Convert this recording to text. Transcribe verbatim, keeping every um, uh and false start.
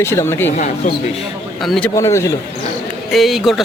বেশি দাম নাকি? হ্যাঁ, চব্বিশ। আর নিচে পনেরো ছিল। এই গরুটা।